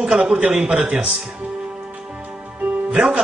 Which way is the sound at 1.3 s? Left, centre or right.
Right.